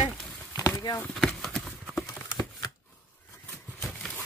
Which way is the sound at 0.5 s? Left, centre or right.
Left.